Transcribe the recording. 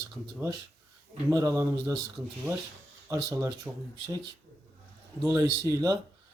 Sıkıntı var. İmar alanımızda sıkıntı var. Arsalar çok yüksek. Dolayısıyla